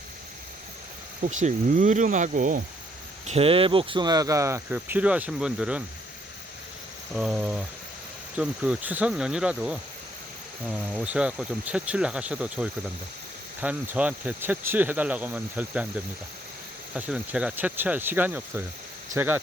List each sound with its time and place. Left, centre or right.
1.2 s speech: right; by 5.8 s centre
7.2 s speech: centre
16.9 s speech: centre